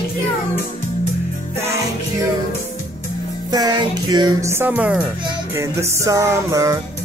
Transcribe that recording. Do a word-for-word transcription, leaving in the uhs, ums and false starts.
Thank you. Thank you. Summer. In the summer.